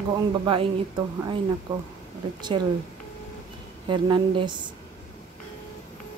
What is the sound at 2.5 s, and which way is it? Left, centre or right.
Speech, centre.